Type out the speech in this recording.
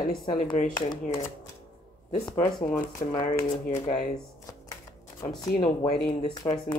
Celebration here. This person wants to marry you here, guys. I'm seeing a wedding. This person